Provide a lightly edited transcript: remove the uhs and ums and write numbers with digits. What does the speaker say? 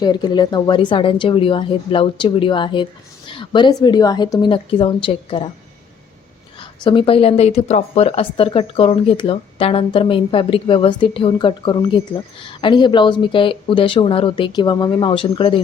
Share केलेले आहेत. नऊवारी साड्यांचे व्हिडिओ आहेत, ब्लाऊजचे व्हिडिओ आहेत, बरेच व्हिडिओ आहेत, तुम्ही नक्की जाऊन चेक करा. सो मी पहिल्यांदा इथे प्रॉपर अस्तर कट करून घेतलं, त्यानंतर मेन फॅब्रिक व्यवस्थित ठेवून कट करून घेतलं. आणि हे ब्लाऊज मी काय उद्या शिवणार होते किंवा मग मी मावशींकडे.